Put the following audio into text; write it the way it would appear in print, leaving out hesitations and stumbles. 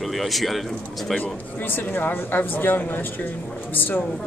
Really, all you got to do is play ball. You said, I was young last year and still